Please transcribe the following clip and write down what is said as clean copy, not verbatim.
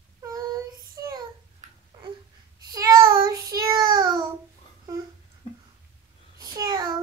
Shoo. Shoo. Shoo.